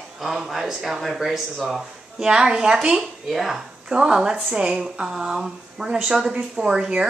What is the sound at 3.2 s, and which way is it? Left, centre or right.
Speech, centre.